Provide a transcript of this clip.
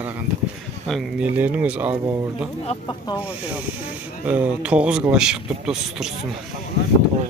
Qaraǵanda. Mınanıń neleriniń ózi alıp awır da. Appaq tawıq eken. 9 kilo shıǵıp turıptı usı turısına.